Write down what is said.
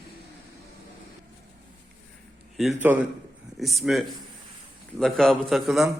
Hilton ismi lakabı takılan.